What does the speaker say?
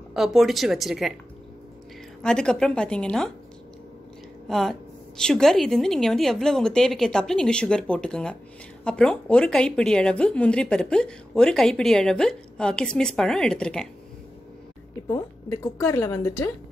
பொடிச்சு வச்சுருக்கேன். அதுக்கப்புறம் பார்த்தீங்கன்னா சுகர், இது வந்து நீங்கள் வந்து எவ்வளோ உங்கள் தேவைக்கேற்றாப்புல நீங்கள் சுகர் போட்டுக்கோங்க. அப்புறம் ஒரு கைப்பிடி அளவு முந்திரி பருப்பு, ஒரு கைப்பிடி அளவு கிஸ்மிஸ் பழம் எடுத்திருக்கேன். இப்போது இந்த குக்கரில் வந்துட்டு